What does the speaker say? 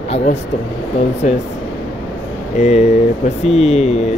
Agosto. Entonces, pues sí,